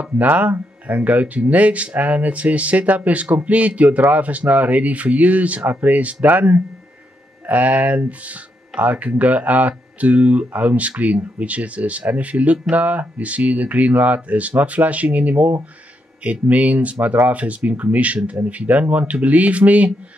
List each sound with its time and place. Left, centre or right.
0.0 s speech: right